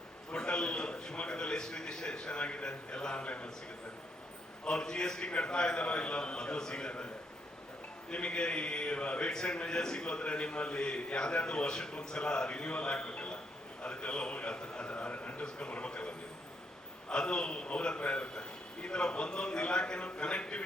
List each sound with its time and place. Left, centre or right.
0.3 s a man's voice: centre
4.6 s a man's voice: centre
8.1 s a man's voice: centre
13.8 s a sound: centre
15.4 s a man's voice: centre